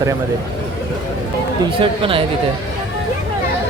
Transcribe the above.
जत्रेमध्ये. T shirt पण आहे तिथे.